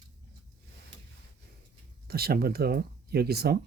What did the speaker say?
다시 한 번 더 여기서.